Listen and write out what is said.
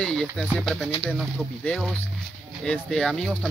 Y estén siempre pendientes de nuestros videos. Amigos, también.